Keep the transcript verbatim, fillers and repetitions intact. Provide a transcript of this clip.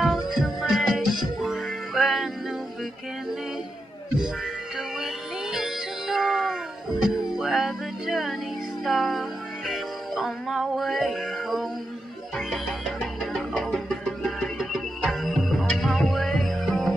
To make brand new beginning. Do we need to know where the journey starts? On my way home, on my way home.